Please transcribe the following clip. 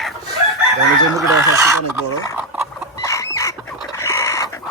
যেমন এই যে মুরগিটার সাইজ কিন্তু অনেক বড়।